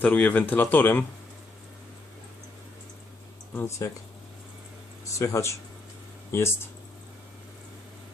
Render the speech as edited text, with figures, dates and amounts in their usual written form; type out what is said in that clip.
Steruję wentylatorem. Więc jak słychać, jest.